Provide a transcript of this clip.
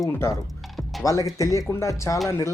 ఉంటారు. వాళ్ళకి తెలియకుండా చాలా.